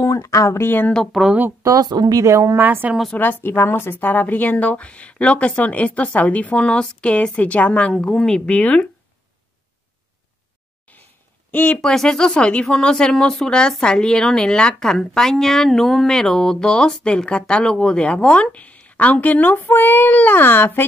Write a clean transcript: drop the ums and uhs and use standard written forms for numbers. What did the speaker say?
Un abriendo productos, un video más, hermosuras, y vamos a estar abriendo lo que son estos audífonos que se llaman Gummy Bear. Y pues estos audífonos, hermosuras, salieron en la campaña número 2 del catálogo de Avon. Aunque no fue la fecha.